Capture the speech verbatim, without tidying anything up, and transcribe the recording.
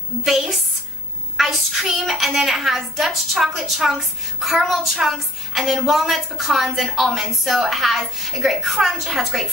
base ice cream, and then it has Dutch chocolate chunks, caramel chunks, and then walnuts, pecans, and almonds. So it has a great crunch, it has great